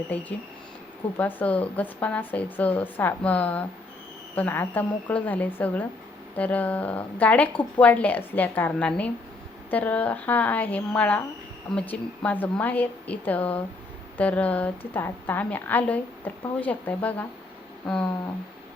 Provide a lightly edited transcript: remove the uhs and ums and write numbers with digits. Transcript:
भेटायची. खूप असं गचपण असायचं पण आता मोकळं झालं आहे सगळं. तर गाड्या खूप वाढल्या असल्या कारणाने. तर हा आहे मळा, म्हणजे माझं माहेर इथं. तर तिथं आत्ता आम्ही आलो आहे. तर पाहू शकताय बघा.